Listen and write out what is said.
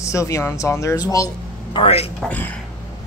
Sylveon's on there as well. Alright.